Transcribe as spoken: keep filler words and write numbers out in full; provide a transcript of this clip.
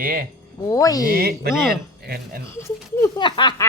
โอ้ย นี่บัดนี้อันอันอัน